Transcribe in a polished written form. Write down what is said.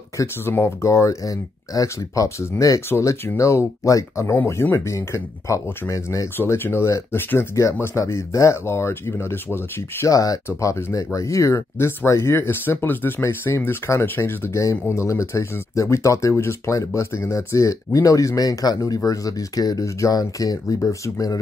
Catches him off guard and actually pops his neck. So it lets you know, like, a normal human being couldn't pop Ultraman's neck. So it lets you know that the strength gap must not be that large, even though this was a cheap shot to pop his neck right here. This right here, as simple as this may seem, this kind of changes the game on the limitations that we thought they were just planet busting and that's it. We know these main continuity versions of these characters, John Kent, Rebirth Superman, are